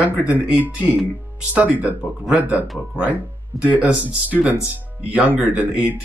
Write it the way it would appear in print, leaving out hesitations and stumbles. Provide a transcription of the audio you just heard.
Younger than 18 studied that book, read that book, right? As students younger than 18.